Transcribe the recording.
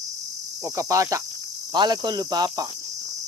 ఒక పాట, పాలకొల్లు పాప.